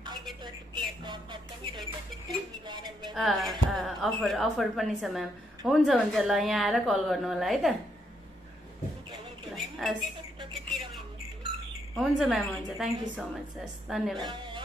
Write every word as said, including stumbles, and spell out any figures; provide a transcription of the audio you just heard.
अहिले त तिहारको अफर पनि रहेछ, त्यसै मिलाएर। अफर अफर पनि छ म्याम। हुन्छ हुन्छ, ल यहाँ आएर कल गर्नु होला है त। हस्। हुन्छ म्याम, हुन्छ, thank you so much. हस्, धन्यवाद।